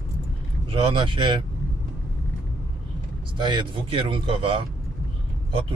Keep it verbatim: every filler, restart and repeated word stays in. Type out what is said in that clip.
Że ona się staje dwukierunkowa. Otóż